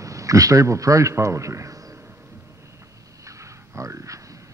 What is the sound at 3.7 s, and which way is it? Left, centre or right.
Speech, right.